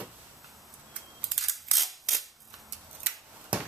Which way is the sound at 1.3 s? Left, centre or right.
Centre.